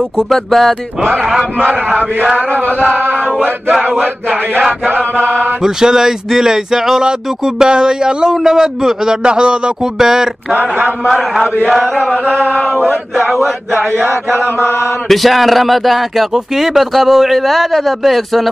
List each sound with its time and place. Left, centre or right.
0.3 s speech: centre
1.6 s chant: right
5.6 s speech: centre
9.9 s speech: centre
10.5 s chant: right
11.1 s speech: centre
13.2 s speech: centre
14.6 s mantra: left
15.0 s speech: centre